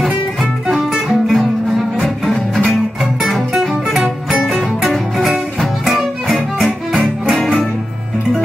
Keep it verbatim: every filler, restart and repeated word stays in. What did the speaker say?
(no speech)